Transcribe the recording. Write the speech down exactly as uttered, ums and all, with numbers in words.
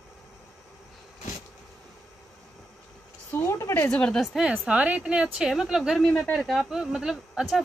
Suit बड़े जबरदस्त हैं सारे, इतने अच्छे हैं, मतलब गर्मी में पहन के आप मतलब अच्छा।